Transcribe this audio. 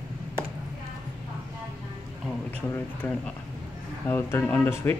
Oh, it's already turned on. I will turn on the switch.